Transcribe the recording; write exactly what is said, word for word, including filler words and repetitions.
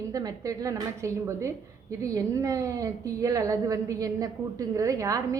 இந்த மெத்தடில் நம்ம செய்யும்போது இது என்ன தீயல் அல்லது வந்து என்ன கூட்டுங்கிறத யாருமே.